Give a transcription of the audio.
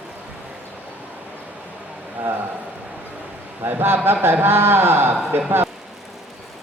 ถ่ายภาพครับถ่ายภาพเก็บภาพ